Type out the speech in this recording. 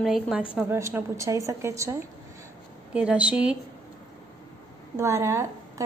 એક માર્ક્સમાં પ્રશ્ન પૂછાઈ શકે છે કે રસી દ્વારા.